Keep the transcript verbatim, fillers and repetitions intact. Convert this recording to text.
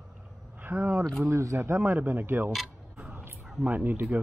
How did we lose that? That might have been a gill. I might need to go.